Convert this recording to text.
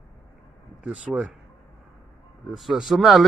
De swear. De swear. So me I.